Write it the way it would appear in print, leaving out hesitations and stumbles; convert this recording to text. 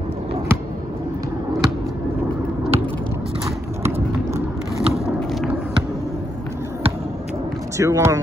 2 on.